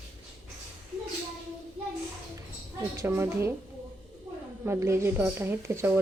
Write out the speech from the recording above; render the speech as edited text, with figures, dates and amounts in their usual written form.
याच्यामध्ये मधले J dot आहेत त्याच्यावर.